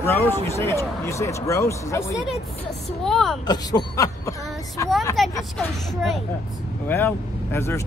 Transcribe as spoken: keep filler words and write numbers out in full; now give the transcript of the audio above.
Gross? You say it's you say it's gross? Is that what I said it's a swamp. You... A swamp. A swamp that just goes straight. Well, as they're